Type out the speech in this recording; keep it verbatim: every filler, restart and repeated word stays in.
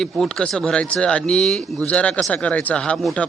पोट कसं भरायचं आणि गुजारा कसा करायचा हा मोठा.